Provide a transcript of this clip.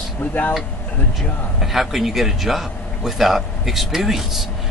Without a job? And how can you get a job without experience?